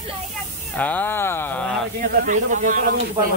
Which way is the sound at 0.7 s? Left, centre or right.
Centre.